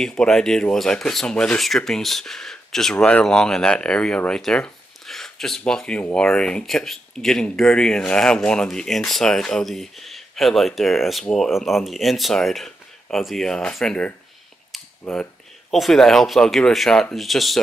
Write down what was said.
What I did was I put some weatherstrippings just right along in that area right there, just blocking the water, and it kept getting dirty. And I have one on the inside of the headlight there as well, on the inside of the fender. But hopefully that helps. I'll give it a shot. It's just